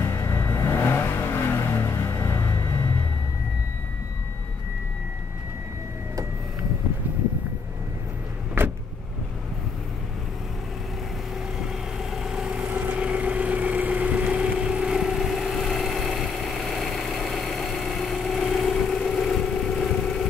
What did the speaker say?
(no speech)